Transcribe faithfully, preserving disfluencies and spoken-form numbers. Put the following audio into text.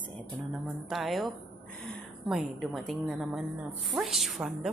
Ito na naman tayo. May dumating na naman na fresh from the